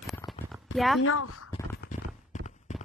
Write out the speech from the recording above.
Yeah? No.